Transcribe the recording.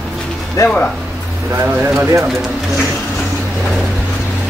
Débora. Mira, ya salieron, ya.